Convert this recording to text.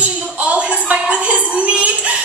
With all his might with his knee.